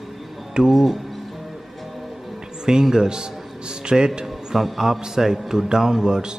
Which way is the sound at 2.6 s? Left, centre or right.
Centre.